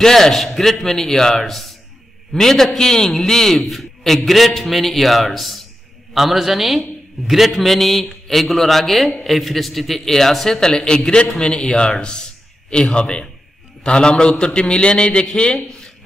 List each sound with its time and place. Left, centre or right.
0.0 s a man's voice: centre